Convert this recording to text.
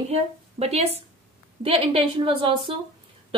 Here. But yes, their intention was also to